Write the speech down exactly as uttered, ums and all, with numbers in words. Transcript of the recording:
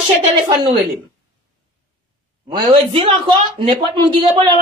Telefòn nou rele. Mwen redi l ankò, nenpòt moun ki gen pwoblèm.